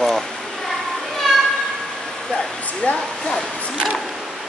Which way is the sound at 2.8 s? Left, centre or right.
Left.